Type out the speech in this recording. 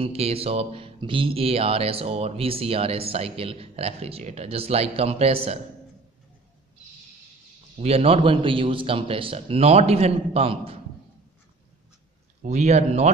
Case of VARS or VCRS cycle refrigerator. Just like compressor, we are not going to use compressor, not even pump. We are not